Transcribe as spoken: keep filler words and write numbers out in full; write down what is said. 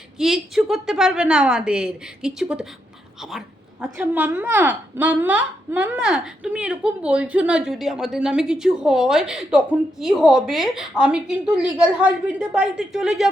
কিচ্ছু করতে পারবে না আমাদের, কিচ্ছু করতে। আবার আচ্ছা মাম্মা মাম্মা মাম্মা, তুমি এরকম বলছো না, যদি আমাদের নামে কিছু হয় তখন কি হবে? আমি কিন্তু লিগ্যাল হাজবেন্ডের বাড়িতে চলে যাব।